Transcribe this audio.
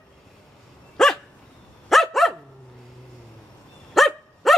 (no speech)